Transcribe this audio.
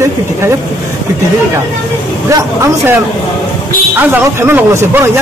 50 khai 50 rikha. Hwnkhe amo se a jaga o phaima logo se borok.